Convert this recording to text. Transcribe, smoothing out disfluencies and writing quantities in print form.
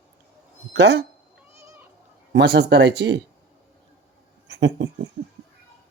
का मसाज करायची?